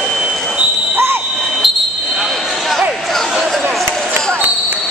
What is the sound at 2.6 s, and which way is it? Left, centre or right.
Basketball bounce, centre.